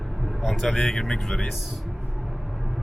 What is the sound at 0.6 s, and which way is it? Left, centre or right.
Speech, centre.